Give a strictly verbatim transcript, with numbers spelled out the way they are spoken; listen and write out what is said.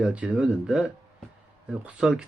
Elçinin önünde e, kutsal.